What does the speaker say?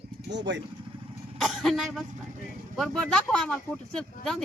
Mobile. नाही बसणार. बरोबर दाखव आम्हाला फोटो, चल जाऊ दे.